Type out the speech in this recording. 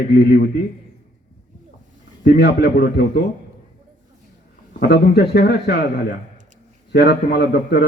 एक लिहिली होती, ती मी आपल्या पुढे ठेवतो. आता तुमच्या शहरात शाळा झाल्या, शहरात तुम्हाला दप्तर.